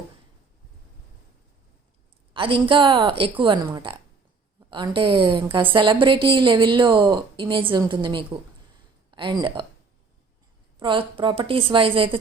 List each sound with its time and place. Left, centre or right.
2.3 s a woman's voice: right
10.8 s a woman's voice: centre